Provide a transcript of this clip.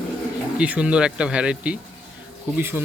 কি সুন্দর একটা ভ্যারাইটি, খুবই সুন্দর।